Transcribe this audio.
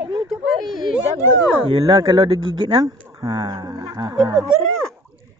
Hidup lagi. Yelah, kalau dia gigit nang. Ha. Ha. Ha. Bergerak.